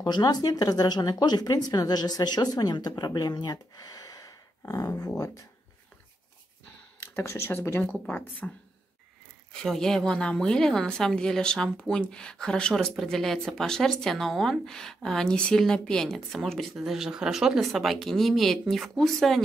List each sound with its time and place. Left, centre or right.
0.0 s speech: left
7.0 s speech: left
9.5 s a woman's voice: centre